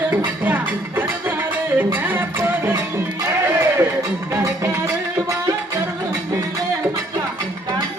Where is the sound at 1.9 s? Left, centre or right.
Right.